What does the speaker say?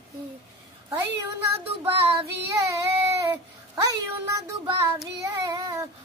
હૈયું ન દુભાવીએ, હૈયું ન દુભાવીએ.